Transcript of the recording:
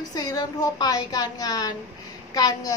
เรื่องทั่วไปการงานการเงิน